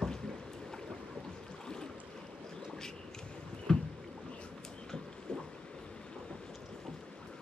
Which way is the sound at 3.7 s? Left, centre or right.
Centre.